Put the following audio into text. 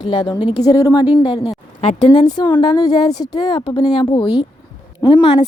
അതുകൊണ്ട് എനിക്ക് ചെറിയൊരു മടി ഉണ്ടായിരുന്നു. അറ്റൻഡൻസ് പോകണ്ടെന്ന് വിചാരിച്ചിട്ട് അപ്പോൾ പിന്നെ ഞാൻ പോയി. അങ്ങനെ.